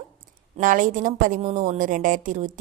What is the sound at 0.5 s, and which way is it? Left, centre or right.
A woman's voice, right.